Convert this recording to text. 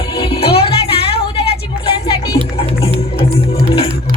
जोरदार टाळ्या होऊ द्या या चिमुकल्यांसाठी.